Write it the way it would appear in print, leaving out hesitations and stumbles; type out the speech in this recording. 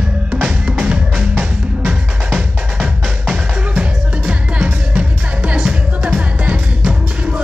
Comment faire sur le tatami quand t'es pas caché, quand t'as pas d'amis?